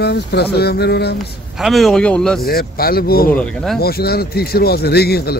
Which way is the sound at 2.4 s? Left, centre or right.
Left.